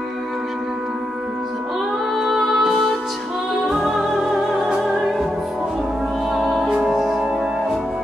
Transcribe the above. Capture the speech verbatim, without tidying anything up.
There's a time for us.